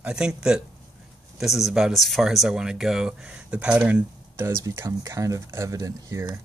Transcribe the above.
I think that this is about as far as I want to go. The pattern does become kind of evident here.